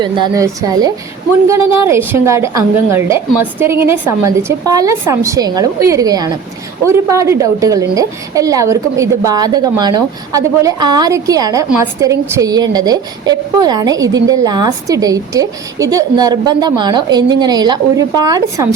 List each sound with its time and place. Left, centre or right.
0.0 s a woman's voice: centre